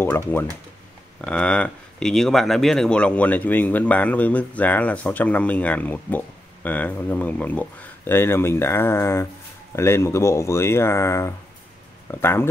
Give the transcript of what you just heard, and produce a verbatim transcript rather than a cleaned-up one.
Bộ lọc nguồn này. À, thì như các bạn đã biết là cái bộ lọc nguồn này thì mình vẫn bán với mức giá là sáu trăm năm mươi ngàn một bộ. À, sáu trăm năm mươi ngàn một bộ. Đây là mình đã lên một cái bộ với à, tám.